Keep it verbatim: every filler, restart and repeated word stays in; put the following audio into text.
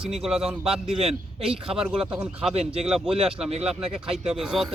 চিনিগুলো যখন বাদ দিবেন, এই খাবারগুলো তখন খাবেন, যেগুলো বলে আসলাম এগুলো আপনাকে খাইতে হবে। যত।